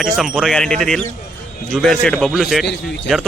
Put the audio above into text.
संपूर्ण गॅरंटी देतील जुबेर सेठ, बबलू सेठ. जर.